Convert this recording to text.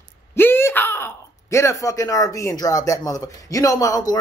Yeehaw! Get a fucking RV and drive that motherfucker. You know my Uncle